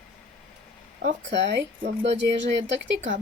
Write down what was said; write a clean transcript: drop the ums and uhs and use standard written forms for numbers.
Okej, mam nadzieję, że jednak nie.